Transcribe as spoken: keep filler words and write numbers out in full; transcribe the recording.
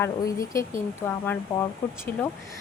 আর ওইদিকে কিন্তু আমার বর করছিল।